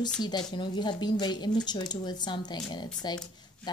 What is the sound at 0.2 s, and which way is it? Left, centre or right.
A woman's voice, centre.